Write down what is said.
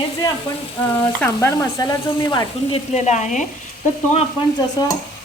हे जे आपण सांबार मसाला जो मी वाटून घेतलेला आहे, तर तो आपण जसं